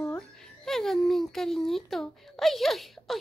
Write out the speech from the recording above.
Háganme un cariñito. Ay, ay, ay.